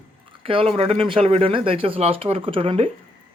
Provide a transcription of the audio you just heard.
కేవలం 2 నిమిషాల వీడియోని దయచేసి లాస్ట్ వరకు చూడండి.